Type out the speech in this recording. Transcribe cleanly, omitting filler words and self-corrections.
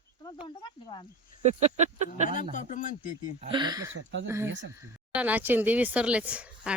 तुम्हाला दोंड वाटली बा आम्ही. मला कुठं म्हणते ती. आपलं स्वतःच हे सांगतो. ना चिंदी विसरलेच.